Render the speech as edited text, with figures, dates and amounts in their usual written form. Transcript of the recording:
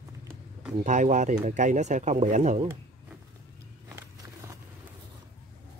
Mình thay qua thì cây nó sẽ không bị ảnh hưởng.